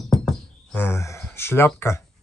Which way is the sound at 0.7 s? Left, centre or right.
Centre.